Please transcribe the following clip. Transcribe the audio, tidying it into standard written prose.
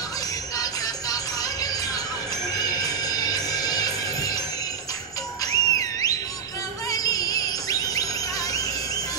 उगवली.